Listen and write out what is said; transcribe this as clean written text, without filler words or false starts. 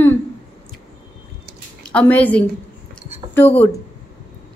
Amazing, too good.